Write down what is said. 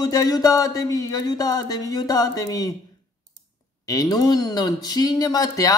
Aiutatemi, aiutatemi, aiutatemi. In un cinema teatro.